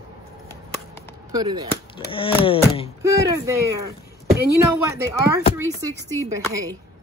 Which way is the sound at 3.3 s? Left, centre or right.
Centre.